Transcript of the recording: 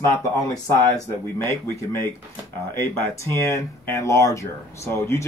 Not the only size that we make. We can make 8 by 10 and larger. So you